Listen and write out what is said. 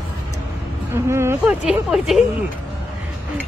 อื้อหือปูจิ้มปูจิ้ม